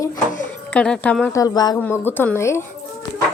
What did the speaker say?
ఇక్కడ టమాటాలు బాగా మగ్గుతున్నాయి.